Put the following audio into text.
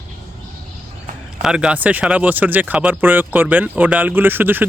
আর গাছে সারা বছর যে খাবার প্রয়োগ করবেন ও ডালগুলো শুধু শুধু।